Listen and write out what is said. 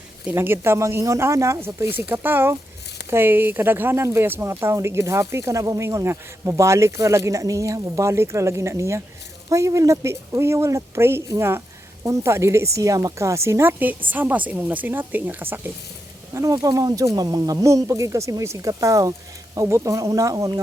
Di lang kita mangingon ana sa tuig si katao kay kadaghanan bayas mga tawo di gyud happy kana bang moingon nga mobalik ra lagi na niya, mobalik ra lagi na niya. Why you will not pray nga unta dili siya makasinati sama sa imong nasinati nga kasakit? Ano man pa man jung mamangamong pagid kasi mo isig katao, maubot ang unaon nga.